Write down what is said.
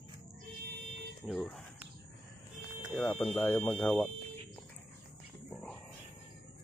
Yo. Hirapan tayo maghawak.